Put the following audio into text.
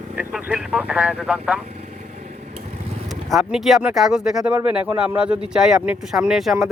School ছিল, হ্যাঁ, এটা জানতাম। আপনি কি আপনার কাগজ দেখাতে পারবেন? এখন আমরা যদি চাই আপনি একটু সামনে এসে আমাদের।